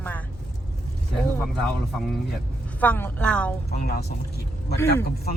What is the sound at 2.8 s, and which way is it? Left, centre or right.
Speech, centre.